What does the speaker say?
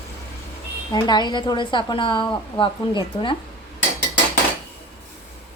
कारण डाळीला थोडंसं आपण वाफवून घेतो ना.